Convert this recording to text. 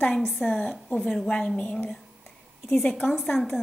Sometimes overwhelming. It is a constant